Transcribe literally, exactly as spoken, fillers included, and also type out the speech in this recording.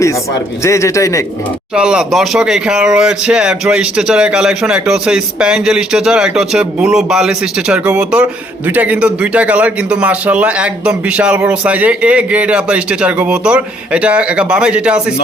Piece. Per piece। যে যেটাই নেক। মাশাআল্লাহ দর্শক, এখানে রয়েছে একজোড়া স্ট্রেচারের কালেকশন। একটা হচ্ছে স্প্যাঞ্জেল স্ট্রেচার, একটা হচ্ছে ব্লু বালিশ স্ট্রেচার কবুতর। দুইটা কিন্তু দুইটা কালার, কিন্তু মাশাআল্লাহ একদম বিশাল বড় সাইজে এ গ্রেডের আপনার স্ট্রেচার কবুতর। এটা বামে যেটা আছে।